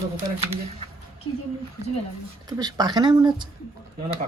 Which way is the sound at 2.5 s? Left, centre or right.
Centre.